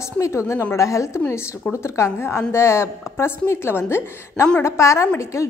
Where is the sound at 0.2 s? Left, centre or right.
Left.